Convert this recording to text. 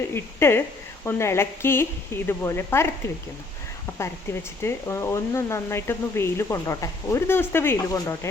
ഇട്ട് ഒന്ന് ഇളക്കി ഇതുപോലെ പരത്തി വെക്കുന്നു. ആ പരത്തി വെച്ചിട്ട് ഒന്ന് നന്നായിട്ടൊന്ന് വെയിൽ കൊണ്ടോട്ടെ, ഒരു ദിവസത്തെ വെയിൽ കൊണ്ടോട്ടെ.